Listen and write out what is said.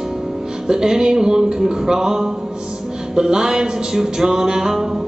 That anyone can cross the lines that you've drawn out.